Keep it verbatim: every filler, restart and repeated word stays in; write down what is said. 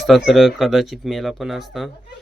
असता तर कदाचित मेला पण असता.